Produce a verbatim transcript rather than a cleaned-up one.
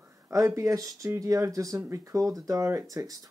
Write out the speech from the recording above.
O B S Studio doesn't record the DirectX.